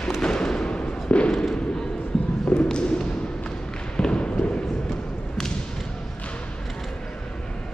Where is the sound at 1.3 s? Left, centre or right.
Centre.